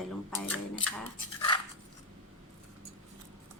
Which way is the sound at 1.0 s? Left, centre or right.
Centre.